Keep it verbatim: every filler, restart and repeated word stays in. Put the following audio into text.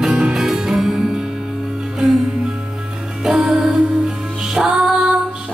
我们的双手。